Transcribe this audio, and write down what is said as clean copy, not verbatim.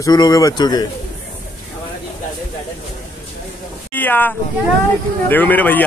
वसूल हो गए बच्चों के। देखो मेरे भैया।